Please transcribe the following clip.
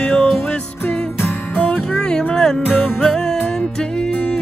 Oh, wispy, oh dreamland of plenty.